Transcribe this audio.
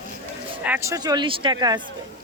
140 টাকা আসবে।